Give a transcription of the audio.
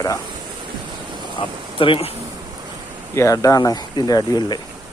അത്രയും എടാണ് ഇതിന്റെ അടിയിൽ.